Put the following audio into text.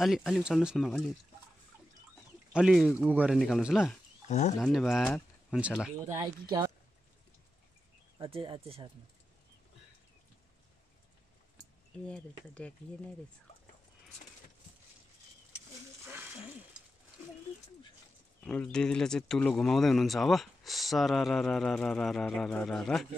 अलि अलि उचाल्नुहोस् न, अलि अलि उ गरेर निकाल्नुहोस् ल। धन्यवाद, हुन्छ ल। अझै अझै सार्नु। यहाँ रहेछ ड्याक, यो नै रहेछ। दिदीले चाहिँ तुलो घुमाउँदै हुनुहुन्छ अब। सर र र र र र र र र।